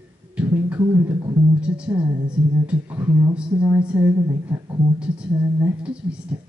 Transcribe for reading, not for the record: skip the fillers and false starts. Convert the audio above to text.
Twinkle with a quarter turn. So we're going to cross the right over, make that quarter turn left as we step.